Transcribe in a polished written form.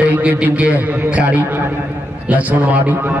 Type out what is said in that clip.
की टीम के खिलाड़ी लक्ष्मण मार्डी।